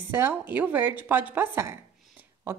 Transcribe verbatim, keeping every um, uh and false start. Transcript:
E o verde pode passar.